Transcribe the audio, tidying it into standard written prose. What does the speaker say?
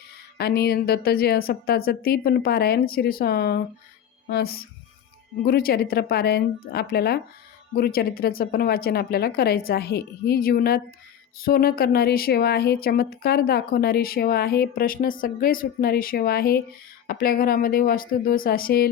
आणि दत्त जे सप्ताहाचं ती पण पारायण, श्री गुरुचरित्र पारायण आपल्याला गुरुचरित्राचं पण वाचन आपल्याला करायचं आहे. ही जीवनात सोनं करणारी सेवा आहे, चमत्कार दाखवणारी सेवा आहे, प्रश्न सगळे सुटणारी सेवा आहे. आपल्या घरामध्ये वास्तुदोष असेल.